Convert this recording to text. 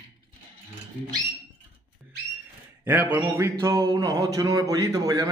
Ya, pues hemos visto unos 8 o 9 pollitos, porque ya me